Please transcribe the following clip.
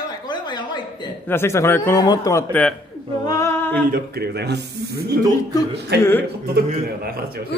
これもやばいって。じゃあ関さん、これ持ってもらって。ウニドッグでございます。ウニドッグ？はい、ホットドッグのような形をして。